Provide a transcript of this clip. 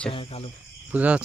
হ্যাঁ, কালো। বোঝা যাচ্ছে।